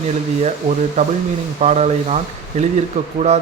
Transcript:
எழுதிய ஒரு double meaning பாடலை நான் எழுதியிருக்கக் கூடாது.